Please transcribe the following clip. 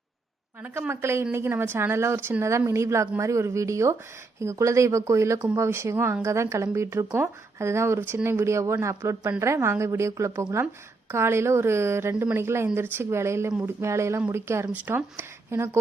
வணக்கம் மக்களே, இன்றைக்கி நம்ம சேனலில் ஒரு சின்னதாக மினி விளாக் மாதிரி ஒரு வீடியோ. எங்கள் குலதெய்வ கோயிலில் கும்பாபிஷேகம், அங்கே தான் கிளம்பிட்டு இருக்கோம். அதுதான் ஒரு சின்ன வீடியோவாக நான் அப்லோட் பண்ணுறேன். வாங்க வீடியோக்குள்ளே போகலாம். காலையில் ஒரு 2 மணிக்கெல்லாம் எந்திரிச்சு வேலையெல்லாம் முடிக்க ஆரம்பிச்சிட்டோம். ஏன்னா